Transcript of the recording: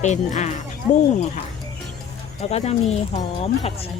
เป็นบุ้งค่ะ แล้วก็จะมีหอมผักชี